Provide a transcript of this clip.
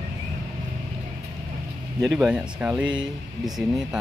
Jadi banyak sekali di sini.